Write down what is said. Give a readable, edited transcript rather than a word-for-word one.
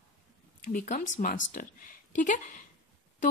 Becomes master, ठीक है। तो।